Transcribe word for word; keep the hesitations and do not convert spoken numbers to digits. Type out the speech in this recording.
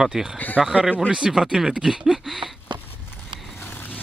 სიფათი ხა. გახარებული სიფათი მეთქი.